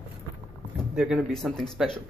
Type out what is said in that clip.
They're going to be something special.